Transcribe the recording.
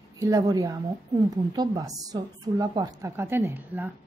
E lavoriamo un punto basso sulla quarta catenella.